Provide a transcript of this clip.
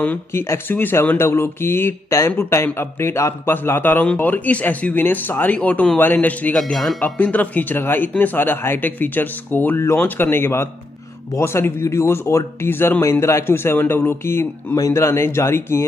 कि XUV 700 की time to time update आपके पास लाता रहूं। और इस SUV ने सारी ऑटोमोबाइल इंडस्ट्री का ध्यान अपनी तरफ खींच रखा है। इतने सारे hi tech features को लॉन्च करने के बाद बहुत सारी वीडियोस और टीजर महिंद्रा XUV 700 की महिंद्रा ने जारी किए हैं।